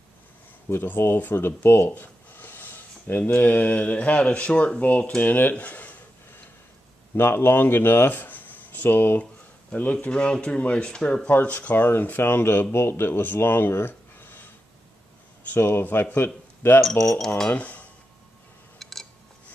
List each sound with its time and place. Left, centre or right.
0.7 s speech: left
7.2 s speech: left
9.2 s a sound: left
10.0 s speech: centre
11.7 s speech: left
15.5 s speech: left
17.0 s speech: centre
17.5 s speech: left
18.8 s a sound: centre